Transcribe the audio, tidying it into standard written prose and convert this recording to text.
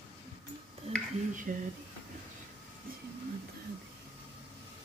माता दी।